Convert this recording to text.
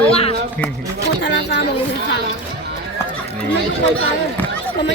โพธารามฟาร์มฟัง นี่ คนฟัง.